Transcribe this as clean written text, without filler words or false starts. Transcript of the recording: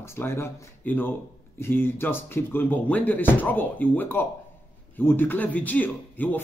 Backslider, you know, he just keeps going. But when there is trouble, he wake up. He will declare vigil. He will